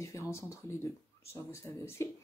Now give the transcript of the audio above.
Différence entre les deux, ça vous savez aussi.